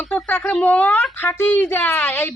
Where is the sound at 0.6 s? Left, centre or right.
Left.